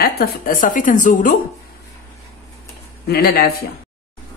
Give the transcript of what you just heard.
عاد صافي تنزولوه من على العافية.